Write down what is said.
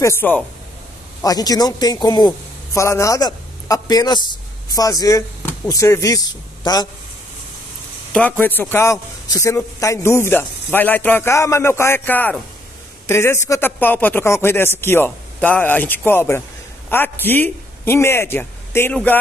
Pessoal, a gente não tem como falar nada, apenas fazer o serviço, tá? Troca a correia do seu carro. Se você não tá em dúvida, vai lá e troca. Ah, mas meu carro é caro. 350 pau para trocar uma correia dessa aqui, ó, tá? A gente cobra. Aqui, em média, tem lugar.